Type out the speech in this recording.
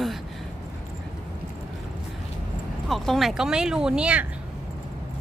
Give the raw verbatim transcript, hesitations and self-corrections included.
ออกตรงไหนก็ไม่รู้เนี่ย